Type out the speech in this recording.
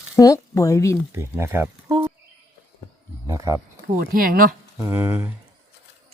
หกบ่ไอ้วิน ปิดนะครับ นะครับ โหดแฮงเนาะ เออ